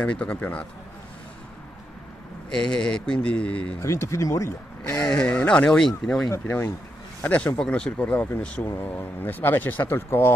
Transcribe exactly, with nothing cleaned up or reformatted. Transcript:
Vinto il campionato. E quindi... Ha vinto più di Mourinho. Eh, no, ne ho vinti, ne ho vinti, ne ho vinti. Adesso è un po' che non si ricordava più nessuno. Vabbè, c'è stato il Covid.